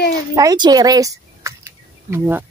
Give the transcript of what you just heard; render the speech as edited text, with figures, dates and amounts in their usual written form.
Ay, cherries. Nga.